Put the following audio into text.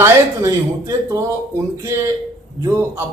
नहीं होते तो उनके जो।